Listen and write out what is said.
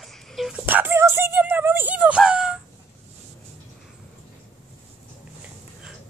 Popli, I'll save you. I'm not really evil. Ha!